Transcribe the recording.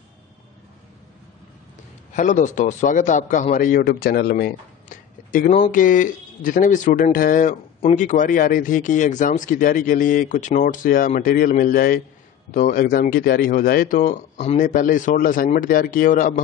Hello दोस्तों, स्वागत है आपका हमारे यूट्यूब चैनल में। इग्नू के जितने भी स्टूडेंट हैं उनकी क्वारी आ रही थी कि एग्ज़ाम्स की तैयारी के लिए कुछ नोट्स या मटेरियल मिल जाए तो एग्ज़ाम की तैयारी हो जाए। तो हमने पहले सोल्ड असाइनमेंट तैयार किए और अब।